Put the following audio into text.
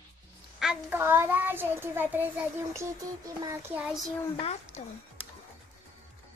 Agora a gente vai precisar de um kit de maquiagem e um batom.